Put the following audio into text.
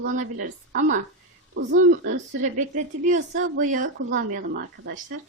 Kullanabiliriz. Ama uzun süre bekletiliyorsa bu yağı kullanmayalım arkadaşlar.